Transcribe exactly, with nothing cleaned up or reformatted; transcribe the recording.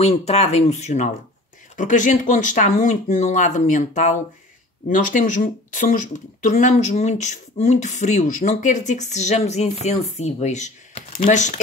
Entrada emocional. Porque a gente, quando está muito no lado mental, nós temos, somos, tornamos muito, muito frios. Não quer dizer que sejamos insensíveis, mas